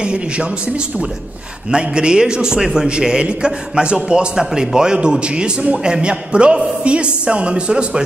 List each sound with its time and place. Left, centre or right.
0.0 s a man's voice: centre